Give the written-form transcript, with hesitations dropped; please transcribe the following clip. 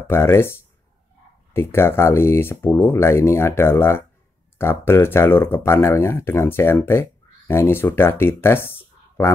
Baris 3 kali 10. Lah ini adalah kabel jalur ke panelnya dengan CNT. Nah, ini sudah dites.